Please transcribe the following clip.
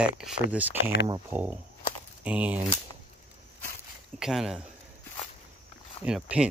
For this camera pole, and I'm kind of in a pinch.